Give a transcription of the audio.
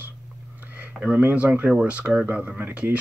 It remains unclear where Scar got the medication.